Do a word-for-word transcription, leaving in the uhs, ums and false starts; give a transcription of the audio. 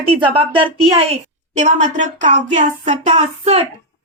जबाबदार ती आहे. तेव्हा मात्र काव्या सटासट.